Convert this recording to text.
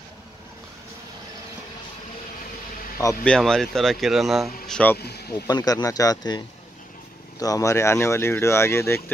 आप भी हमारी तरह किराना शॉप ओपन करना चाहते हैं तो हमारे आने वाली वीडियो आगे देखते।